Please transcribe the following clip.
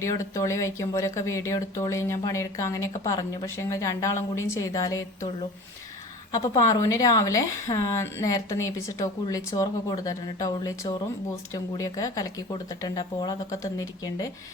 എടുത്തോളി, വയ്ക്കുമ്പോഴൊക്കെ video എടുത്തോളി, ഞാൻ പണിയെടുക്കാം അങ്ങനെയൊക്കെ പറഞ്ഞു. പക്ഷേ ഞങ്ങൾ രണ്ടാളും കൂടിയും ചെയ്താലേ എത്തുള്ളൂ. അപ്പോൾ പാറുവിന് രാവിലെ നേരത്തെ നീപ്പിച്ചിട്ടോ ഉള്ളിച്ചോറൊക്കെ കൊടുത്തിട്ടുണ്ട് കേട്ടോ. ഉള്ളിച്ചോറും ബൂസ്റ്റും കൂടിയൊക്കെ കലക്കി കൊടുത്തിട്ടുണ്ട്. അപ്പോൾ അതൊക്കെ തിന്നിരിക്കുന്നുണ്ട്.